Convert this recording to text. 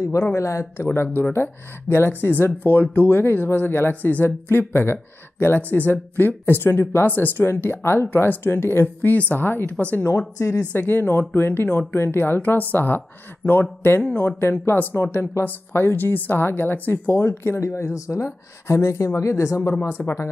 ඉවර වෙලා ඇත්තේ ගොඩක් දුරට Galaxy Z Fold 2 එක, ඊට පස්සේ Galaxy Z Flip එක, Galaxy Z Flip, S20 Plus, S20 Ultra, S20 FE සහ ඊට පස්සේ Note series එකේ Note 20, Note 20 Ultra සහ Note 10, Note 10 Plus, Note 10 Plus 5G සහ Galaxy Fold කියන devices වල හැම එකේම වගේ දෙසැම්බර් මාසේ පටන්.